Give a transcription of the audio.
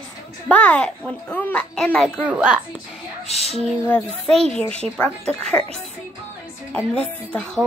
But when Umaima grew up, she was a savior. She broke the curse. And this is the whole